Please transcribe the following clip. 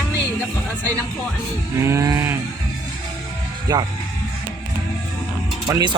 นี่แล้วก็ใส่น้ำโคอันนี้ ยอด มันมี